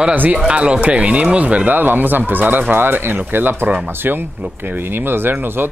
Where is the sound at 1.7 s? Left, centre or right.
Right.